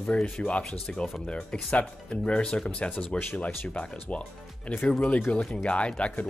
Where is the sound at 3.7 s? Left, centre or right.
Left.